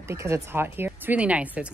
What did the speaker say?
Because it's hot here. It's really nice. It's